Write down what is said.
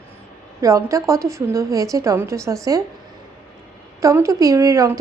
রঙটা কত সুন্দর হয়েছে টমেটো সসের। টমেটো পিউরির রঙটা।